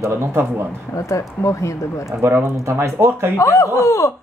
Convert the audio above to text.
Ela não tá voando. Ela tá morrendo agora. Agora ela não tá mais... Oh, caiu em pedra. Oh!